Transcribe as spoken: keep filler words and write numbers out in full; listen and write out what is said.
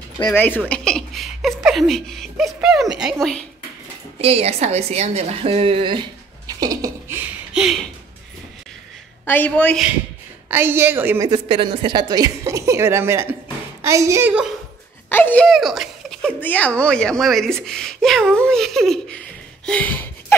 Bebé, ahí sube. Espérame, espérame. Ahí voy. Ella ya sabe si dónde va. Ahí voy. Ahí llego. Y me está esperando hace rato ya. Verán, verán. Ahí llego. Ahí llego. Ya voy, ya mueve, dice. Ya voy. Ya.